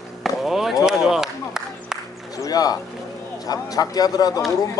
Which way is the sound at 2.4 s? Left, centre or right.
Left.